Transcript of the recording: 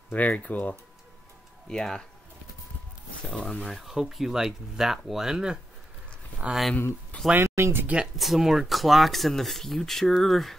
Very cool. Yeah. So I hope you like that one. I'm planning to get some more clocks in the future.